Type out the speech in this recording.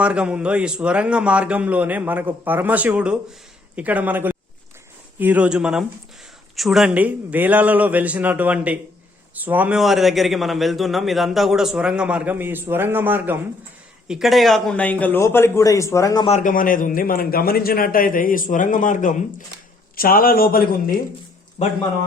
మార్గం ఉందో ఈ స్వరంగ మార్గంలోనే మనకు పరమశివుడు ఇక్కడ మనకు ఈరోజు మనం చూడండి వేలాలలో వెలిసినటువంటి స్వామివారి దగ్గరికి మనం వెళ్తున్నాం. ఇదంతా కూడా సొరంగ మార్గం. ఈ సొరంగ మార్గం ఇక్కడే కాకుండా ఇంకా లోపలికి కూడా ఈ సొరంగ మార్గం అనేది ఉంది. మనం గమనించినట్టయితే ఈ సొరంగ మార్గం చాలా లోపలికి ఉంది. బట్ మనం